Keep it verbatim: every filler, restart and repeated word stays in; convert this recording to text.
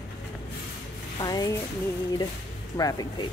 I need wrapping paper.